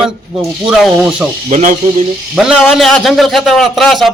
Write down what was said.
પુરાવો હું સૌ. બનાવ શું બન્યો? બનાવવાને આ જંગલ ખાતાવાળા ત્રાસ.